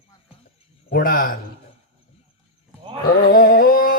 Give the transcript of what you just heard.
Kunal. O.